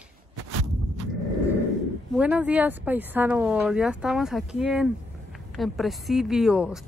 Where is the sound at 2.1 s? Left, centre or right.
Centre.